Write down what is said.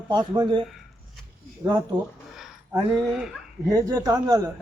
5मध्ये राहतो आणि हे जे काम झालं.